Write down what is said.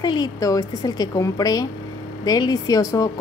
Pastelito, este es el que compré, delicioso.